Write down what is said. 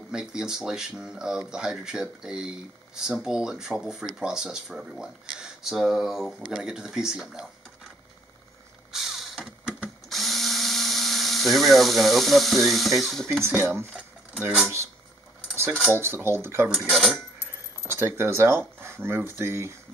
Make the installation of the HydroChip a simple and trouble-free process for everyone. So we're going to get to the PCM now. So here we are, we're going to open up the case of the PCM. There's 6 bolts that hold the cover together. Just take those out, remove the